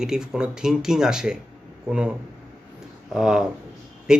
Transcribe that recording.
Negative কোনো thinking আসে, কোনো।